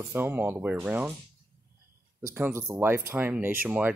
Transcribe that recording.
Film all the way around. This comes with a lifetime nationwide